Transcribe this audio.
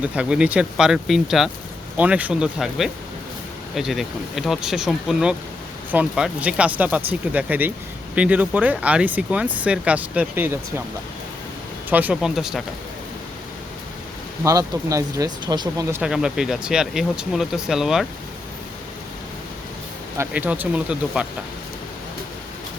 থাকবে। নিচের পাড়ের প্রিন্টটা অনেক সুন্দর থাকবে। এই যে দেখুন, এটা হচ্ছে সম্পূর্ণ ফ্রন্ট পার্ট। যে কাজটা পাচ্ছি একটু দেখাই দিই। প্রিন্টের উপরে আরি সিকোয়েন্সের কাজটা পেয়ে যাচ্ছি আমরা 650 টাকা। মারাত্মক নাইস ড্রেস, 650 টাকা আমরা পেয়ে যাচ্ছি। আর এ হচ্ছে মূলত সালোয়ার, আর এটা হচ্ছে মূলত দোপাট্টা।